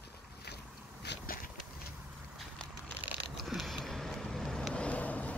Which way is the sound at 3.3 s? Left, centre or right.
Centre.